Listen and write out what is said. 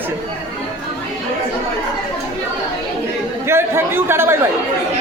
ঠিক আছে, thank you, tata, bye bye.